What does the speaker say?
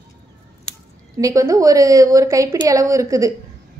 இன்றைக்கி வந்து ஒரு கைப்பிடி அளவு இருக்குது.